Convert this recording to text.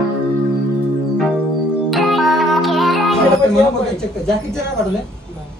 म्हणून बोलतोय, चेक जॅकेटचे नाही पाठवले.